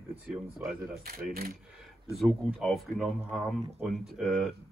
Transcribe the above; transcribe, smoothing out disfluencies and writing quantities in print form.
Beziehungsweise das Training so gut aufgenommen haben und.